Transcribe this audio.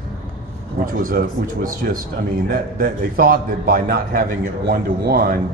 Which was just, I mean, that they thought that by not having it one-to-one,